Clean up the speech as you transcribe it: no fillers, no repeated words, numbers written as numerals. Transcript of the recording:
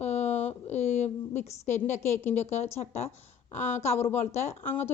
ഈ ബിസ്ക്കറ്റിന്റെ കേക്കിന്റെ ഒക്കെ ചട്ട കവറ് പോലത്തെ അങ്ങനത്തെ.